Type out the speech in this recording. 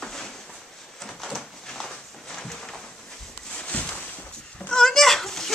Oh no!